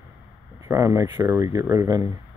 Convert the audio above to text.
Try and make sure we get rid of any